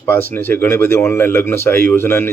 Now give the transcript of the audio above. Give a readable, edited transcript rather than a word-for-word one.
પાસની છે, ઘણી બધી ઓનલાઈન લગ્ન સહાય યોજનાની.